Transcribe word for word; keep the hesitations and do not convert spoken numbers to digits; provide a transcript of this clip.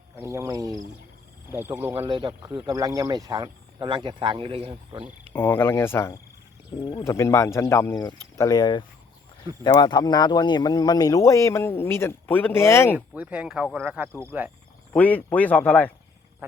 อันนี้ยังไม่ได้ตกลงกันเลยแต่คือกำลังยังไม่สร้างกำลังจะสร้างอยู่เลยครับตอนนี้ อ๋อกำลังจะสั่งโอ้แต่เป็นบ้านชั้นดำนี่ตะเล แต่ว่าทำนาทุกวันนี้มันมันไม่รวยมันมีแต่ปุ๋ยมันแพง ปุ๋ยแพงเขาก็ราคาถูกด้วย ปุ๋ยปุ๋ยสอบเท่าไหร่